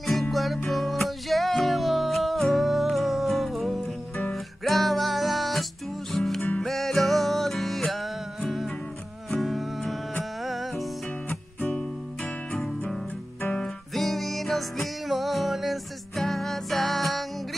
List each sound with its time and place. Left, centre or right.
0.0 s music: centre
11.2 s music: centre
13.9 s music: centre